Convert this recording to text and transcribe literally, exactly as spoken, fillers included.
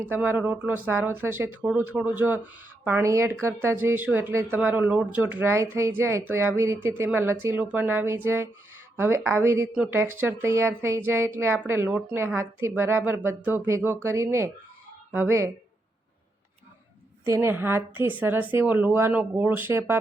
તમારો રોટલો સારો થશે. થોડું થોડું જો પાણી એડ કરતા જઈશું એટલે તમારો લોટ જો ડ્રાય થઈ જાય તો આવી રીતે તેમાં લચીલું પણ આવી જાય. હવે આવી રીતનું ટેક્સચર તૈયાર થઈ જાય એટલે આપણે લોટને હાથથી બરાબર બધો ભેગો કરીને હવે તેને હાથથી સરસ એવો લુવાનો ગોળ શેપ.